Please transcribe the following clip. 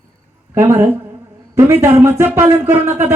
काय महाराज, तुम्ही धर्माचं पालन करू नका.